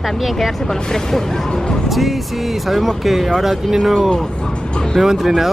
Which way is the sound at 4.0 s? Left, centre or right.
Centre.